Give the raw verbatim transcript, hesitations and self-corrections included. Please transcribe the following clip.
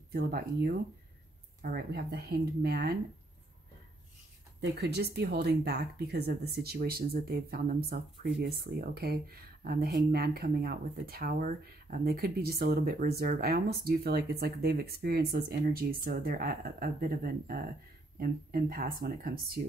Feel about you. All right, we have the Hanged Man. They could just be holding back because of the situations that they've found themselves previously, okay? Um, the Hanged Man coming out with the Tower. Um, they could be just a little bit reserved. I almost do feel like it's like they've experienced those energies, so they're at a, a bit of an uh, impasse when it comes to